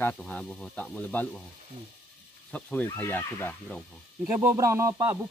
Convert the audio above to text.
Ka tong ha, bo pho tangmo le baluh ha. Sob somoi phai ya khe ba brao pho. Hing khe bo brao no pa bu.